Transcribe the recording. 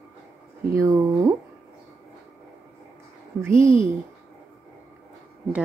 U, V.